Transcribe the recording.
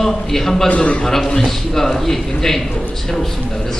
이 한반도를 바라보는 시각이 굉장히 또 새롭습니다. 그래서.